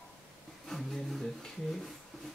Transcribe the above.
And then the cave.